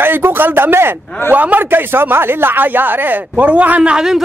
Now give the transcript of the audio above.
Ay ku qaldameen waa markay Soomaali la cayaareen. War waxa naxdinta.